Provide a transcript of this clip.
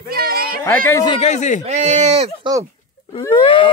Ay, Casey, Casey. Beso.